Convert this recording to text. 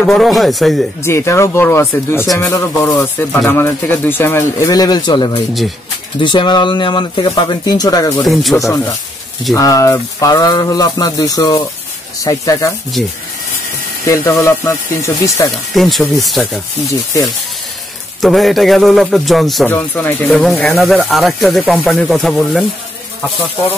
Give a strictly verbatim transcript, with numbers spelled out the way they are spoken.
বড় হয় সাইজে? জি, এটারও বড় আছে, দুইশো এম এল এরও বড় আছে, বাট আমাদের থেকে দুইশো M L available চলে ভাই। জি, দুইশো M L only আমাদের থেকে পাবেন তিনশো টাকা করে লোশনটা। জি। আর পাউডার হলো আপনার দুইশো ষাট টাকা। জি। তেলটা হলো আপনার তিনশো বিশ টাকা। তিনশো বিশ টাকা। জি, তেল। তো ভাই এটা গেল হলো আপনার Johnson Johnson item. এবং অ্যানাদার আরেকটা যে কোম্পানির কথা বললেন আপনার।